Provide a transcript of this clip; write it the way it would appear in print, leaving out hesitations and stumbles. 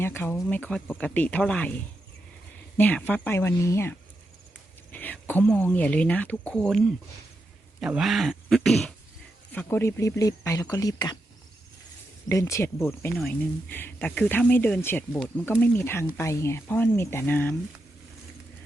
เขาไม่ค่อยปกติเท่าไหร่ เนี่ยฟ้าไปวันนี้อ่ะ เขามองอย่าเลยนะทุกคน แต่ว่า ฟ้าก็รีบรีบรีบไปแล้วก็รีบกลับ เดินเฉียดโบสถ์ไปหน่อยนึง แต่คือถ้าไม่เดินเฉียดโบสถ์มันก็ไม่มีทางไปไง เพราะมันมีแต่น้ำ